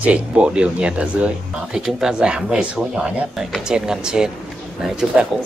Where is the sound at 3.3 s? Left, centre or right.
Centre.